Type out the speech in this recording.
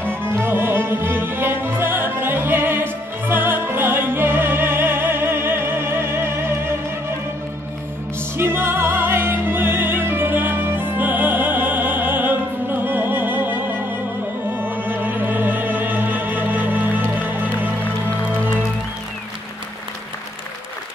Românie, să trăiești, să trăiești și mai mândră să înflorești.